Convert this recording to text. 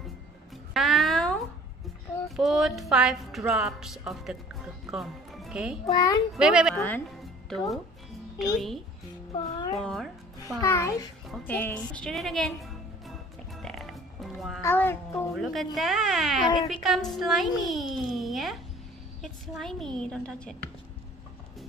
Now, put 5 drops of the gum, okay? 1. Wait, wait, wait. 1, 2, 3, 4, 5. Okay. Stir it again. Like that. Wow. Look at that. It becomes slimy. Yeah? It's slimy. Don't touch it.